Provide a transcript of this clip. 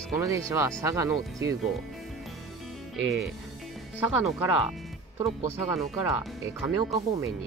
この電車は嵯峨野9号、嵯峨野から、トロッコ嵯峨野から、亀岡方面に。